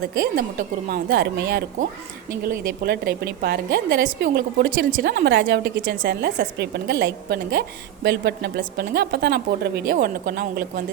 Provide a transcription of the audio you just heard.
அதுக்கு இந்த முட்டை குருமா வந்து அருமையாக இருக்கும். நீங்களும் இதே போல் ட்ரை பண்ணி பாருங்கள். இந்த ரெசிபி உங்களுக்கு பிடிச்சிருந்துச்சின்னா நம்ம ராஜாவட்டி கிச்சன் சேனலை சப்ஸ்கிரைப் பண்ணுங்கள், லைக் பண்ணுங்கள், பெல் பட்டனை ப்ரெஸ் பண்ணுங்கள். அப்போ தான் நான் போடுற வீடியோ ஒன்றுக்கு ஒன்றா உங்களுக்கு வந்து.